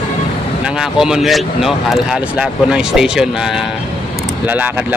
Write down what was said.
Ng Commonwealth, no? Halos lahat po ng station na lalakad lang.